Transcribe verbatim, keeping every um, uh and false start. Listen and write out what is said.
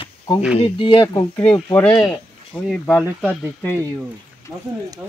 Concrete দিয়ে concrete উপরে ওই বালুটা দিতে।